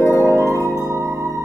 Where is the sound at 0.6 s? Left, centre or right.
Right.